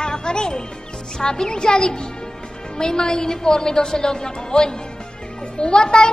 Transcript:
Ako rin. Sabi ng Jollibee, may mga uniforme daw sa loob ng kahon. Kukuha tayo.